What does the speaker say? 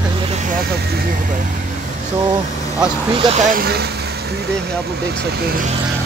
में तो थोड़ा सा बिजी होता है। सो आज फ्री का टाइम है, फ्री डे है, आप लोग देख सकते हैं।